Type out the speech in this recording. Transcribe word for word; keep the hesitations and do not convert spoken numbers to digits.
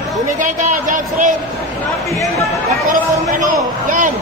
Bumigay ka, jab straight. Puro ano, yan.